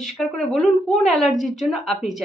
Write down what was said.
পরিষ্কার করে বলুন কোন অ্যালার্জির জন্য আপনি চাইছেন।